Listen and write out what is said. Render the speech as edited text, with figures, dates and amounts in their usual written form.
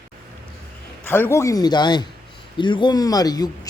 달고기입니다. 7마리.